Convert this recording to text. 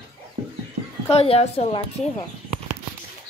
Qual é o celular aqui, vó?